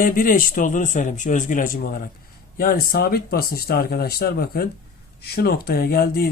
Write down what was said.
1'e eşit olduğunu söylemiş özgül hacim olarak. Yani sabit basınçta arkadaşlar bakın şu noktaya geldiği